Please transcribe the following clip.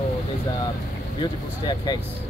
There's a beautiful staircase.